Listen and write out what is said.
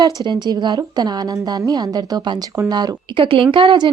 చిరంజీవి గారు తన ఆనందాన్ని అందరితో పంచుకున్నారు. ఇక క్లింకారా.